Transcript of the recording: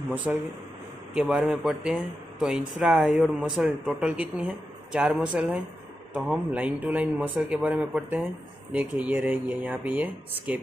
Muscle के बारे में पढ़ते हैं। तो infra hyoid muscle total कितनी है? 4 मसल है। तो हम line to line muscle के बारे में पढ़ते हैं। देखिए ये रह गया यहाँ पे, ये।